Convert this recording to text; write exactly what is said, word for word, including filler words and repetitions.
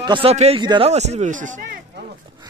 Kasapaya gider ama siz bilirsiniz.